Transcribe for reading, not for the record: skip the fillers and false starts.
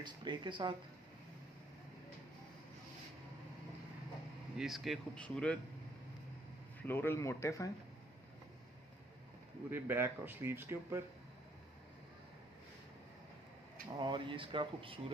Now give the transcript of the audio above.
Spray के साथ। ये इसके खूबसूरत फ्लोरल मोटिफ हैं पूरे बैक और स्लीव्स के ऊपर, और ये इसका खूबसूरत।